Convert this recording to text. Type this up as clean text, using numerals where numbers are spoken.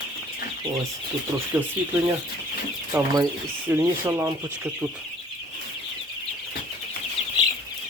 Ось тут трошки освітлення. Там сильніша лампочка тут.